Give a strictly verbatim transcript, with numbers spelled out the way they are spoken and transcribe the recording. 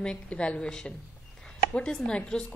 Evaluation. What is microscopic?